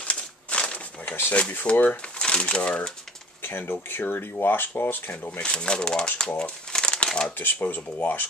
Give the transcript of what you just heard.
Like I said before, these are Kendall Curity washcloths. Kendall makes another washcloth, disposable wash.